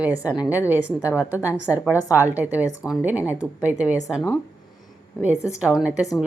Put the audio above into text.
వేసానండి. అది వేసిన తర్వాత దానికి సరిపడా సాల్ట్ అయితే వేసుకోండి. నేనైతే ఉప్పు అయితే వేసాను. వేసి స్టవ్ని అయితే సిమ్లో.